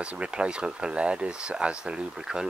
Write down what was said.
As a replacement for lead as the lubricant.